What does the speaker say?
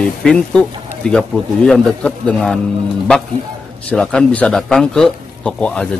Pintu 37 yang dekat dengan Baki, silakan bisa datang ke toko Al.